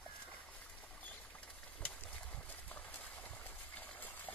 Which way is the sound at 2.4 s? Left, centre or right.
Left.